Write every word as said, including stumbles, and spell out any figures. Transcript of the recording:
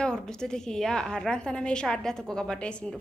Hordoftoota kiyyaa, har'aan tana meeshaa addaa tokko qabadhee isin.